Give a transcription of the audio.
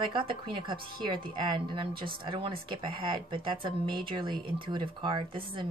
I got the Queen of Cups here at the end, and I don't want to skip ahead, but that's a majorly intuitive card. This is a